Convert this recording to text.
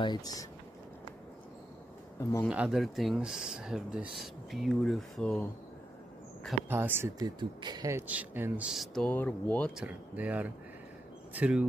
Among other things, have this beautiful capacity to catch and store water. They are true.